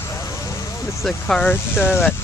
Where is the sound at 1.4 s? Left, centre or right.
Left.